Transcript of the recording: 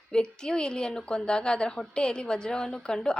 ವ್ಯಕ್ತಿಯು ಇಲಿಯನ್ನು ಕೊಂದಾಗ ಅದರ ಹೊಟ್ಟೆಯಲ್ಲಿ ವಜ್ರವನ್ನು ಕಂಡು.